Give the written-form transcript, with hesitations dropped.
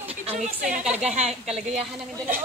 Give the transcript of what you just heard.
Ang iksi ng kalagayahan namin dalawa.